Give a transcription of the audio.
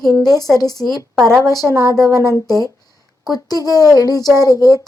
ಹಿಂದೆ ಸರಿಸಿ ಪರವಶನಾದವನಂತೆ ಕುತ್ತಿಗೆಯ ಇಳಿಜಾರಿಗೆ.